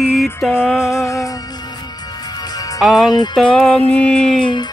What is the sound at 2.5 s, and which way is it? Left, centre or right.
Music, left.